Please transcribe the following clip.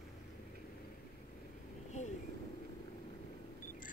Hey.